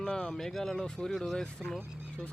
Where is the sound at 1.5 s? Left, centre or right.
Centre.